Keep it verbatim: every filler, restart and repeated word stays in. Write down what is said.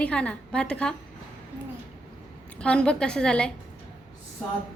खा ना, भात खा. खाऊन बघ कसं झालंय. सात.